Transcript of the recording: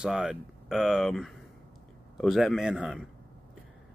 Side. I was at Manheim.